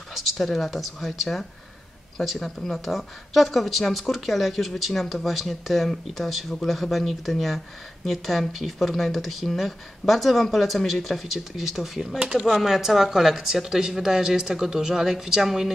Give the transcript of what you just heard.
Chyba z 4 lata, słuchajcie. Znacie na pewno to. Rzadko wycinam skórki, ale jak już wycinam, to właśnie tym i to się w ogóle chyba nigdy nie tępi w porównaniu do tych innych. Bardzo Wam polecam, jeżeli traficie gdzieś tą firmę. No i to była moja cała kolekcja. Tutaj się wydaje, że jest tego dużo, ale jak widziałam u innych